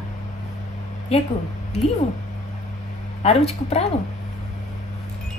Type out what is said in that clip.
Яку? Ліву? А ручку праву?